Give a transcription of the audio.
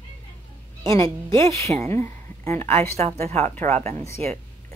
In addition, and I stopped to talk to Robin, see.